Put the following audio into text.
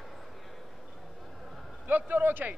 دکتر okay.